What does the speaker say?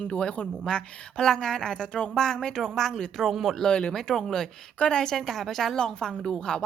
ดูให้คนหมู่มาก พลังงานอาจจะตรงบ้างไม่ตรงบ้างหรือตรงหมดเลยหรือไม่ตรงเลย ก็ได้เช่นกันเพราะฉะนั้นลองฟังดูค่ะ